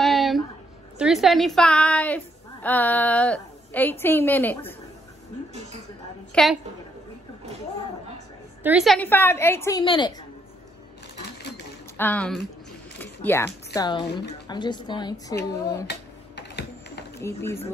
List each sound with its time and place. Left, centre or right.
0.0 s a sound: centre
0.9 s a woman's voice: centre
6.3 s a woman's voice: centre
8.6 s a woman's voice: centre
12.0 s a woman's voice: centre
13.0 s a sound: centre
13.7 s a woman's voice: centre
15.9 s typing: left
17.2 s a woman's voice: centre